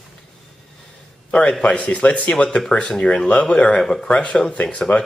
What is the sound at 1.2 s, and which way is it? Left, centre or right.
A man's voice, left.